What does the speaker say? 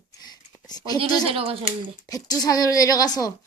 어디로 내려가셨는데? 백두산으로 내려가서.